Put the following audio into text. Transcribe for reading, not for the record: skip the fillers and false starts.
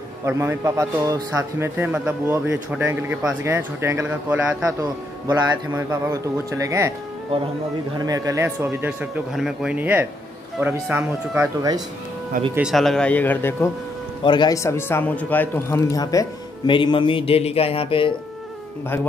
और mummy papa तो साथ ही में थे, मतलब वो अभी छोटे अंकल के पास गए हैं। छोटे अंकल का कॉल आया था तो बुलाए थे मम्मी पापा को, तो वो चले गए और हम अभी घर में अकेले हैं। सो अभी देख सकते हो घर में कोई नहीं है और अभी शाम हो चुका है। तो गाइस अभी कैसा लग रहा है ये घर देखो। और गाइस अभी शाम हो चुका है तो हम यहाँ पे मेरी मम्मी डेली का यहाँ पे भगवान।